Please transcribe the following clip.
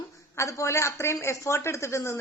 അതുപോലെ അത്രയും എഫേർട്ട് എടുത്തിട്ട്.